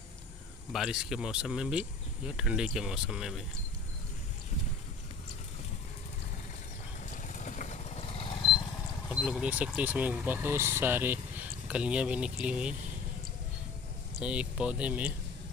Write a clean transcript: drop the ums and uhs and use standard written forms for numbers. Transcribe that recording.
बारिश के मौसम में भी या ठंडी के मौसम में भी। आप लोग देख सकते हैं इसमें बहुत सारे कलियां भी निकली हुई हैं एक पौधे में।